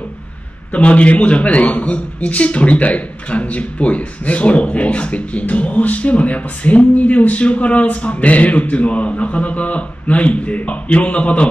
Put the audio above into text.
紛れも若干ある。 1取りたい感じっぽいですね、これコース的に。どうしてもね、やっぱ1002で後ろからスパッて切れるっていうのはなかなかないんで、いろんなパターン。